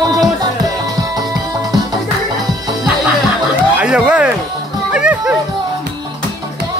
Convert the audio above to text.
Ayo, weh.